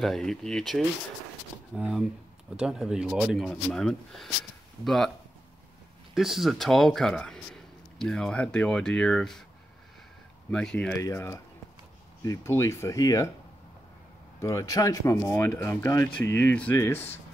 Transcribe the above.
G'day YouTube. I don't have any lighting on at the moment, but this is a tile cutter. Now I had the idea of making a new pulley for here, but I changed my mind and I'm going to use this.